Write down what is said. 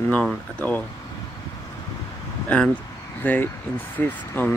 None at all. And they insist on